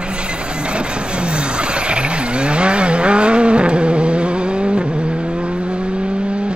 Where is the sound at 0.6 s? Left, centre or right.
Right.